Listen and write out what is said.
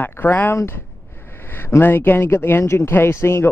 Background. And then again, you got the engine casing, you got